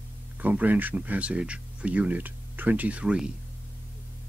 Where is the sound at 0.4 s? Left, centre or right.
Right.